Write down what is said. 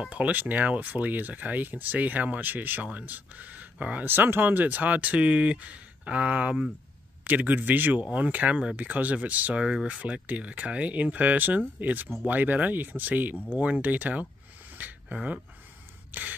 Polished, now it fully is, okay? You can see how much it shines. All right, and sometimes it's hard to get a good visual on camera because of it's so reflective, okay? In person, it's way better. You can see more in detail. All right.